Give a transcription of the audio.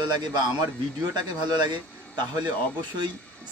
লাগে বা আমার ভিডিওটাকে ভালো লাগে, তাহলে অবশ্যই।